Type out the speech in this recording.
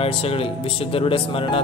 ആഴ്ചകളിൽ വിശുദ്ധരുടെ സ്മരണ.